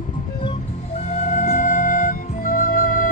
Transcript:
(no speech)